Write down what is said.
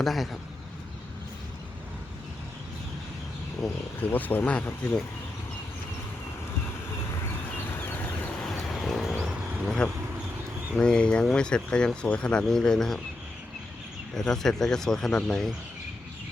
ได้ครับ โอ้ถือว่าสวยมากครับที่นี่ โอ้นะครับ นี่ยังไม่เสร็จก็ยังสวยขนาดนี้เลยนะครับ แต่ถ้าเสร็จแล้วจะสวยขนาดไหน